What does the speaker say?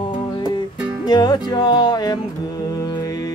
Nhớ cho em gửi.